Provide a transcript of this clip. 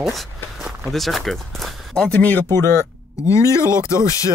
Want dit is echt kut. Anti-mierenpoeder, mierenlokdoosje.